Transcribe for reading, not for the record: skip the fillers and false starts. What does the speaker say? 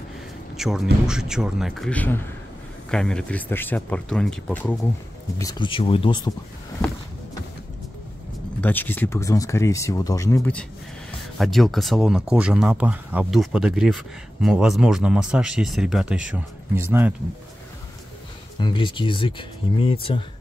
Черные уши, черная крыша. Камеры 360, парктроники по кругу. Бесключевой доступ. Датчики слепых зон, скорее всего, должны быть. Отделка салона кожа напа, обдув, подогрев, возможно, массаж есть, ребята еще не знают. Английский язык имеется.